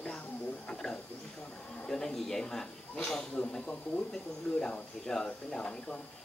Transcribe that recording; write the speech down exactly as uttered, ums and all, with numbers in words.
Đau của cuộc đời của mấy con. Cho nên vì vậy mà mấy con thường mấy con cúi, mấy con đưa đầu thì rờ trên đầu mấy con.